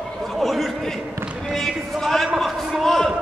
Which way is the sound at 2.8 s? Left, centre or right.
Centre.